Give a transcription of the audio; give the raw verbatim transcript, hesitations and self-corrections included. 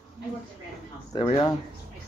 There we are.